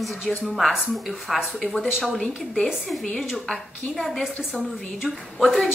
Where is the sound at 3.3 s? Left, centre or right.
Centre.